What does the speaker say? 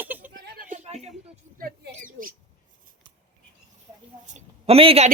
Mummy ગાડી.